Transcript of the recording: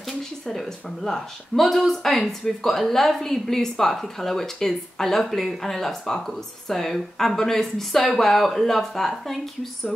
I think she said it was from Lush. Model's Own, so we've got a lovely blue sparkly colour, which is, I love blue and I love sparkles. So Amber knows me so well, love that. Thank you so